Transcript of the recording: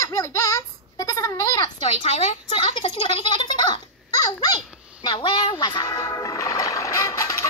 Really dance. But this is a made-up story, Tyler, so an octopus can do anything I can think up. Oh, right. Now, where was I?